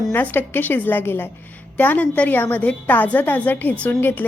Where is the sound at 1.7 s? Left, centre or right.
Left.